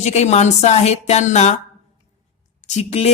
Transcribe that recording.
जे काही माणसं आहेत त्यांना चिखले.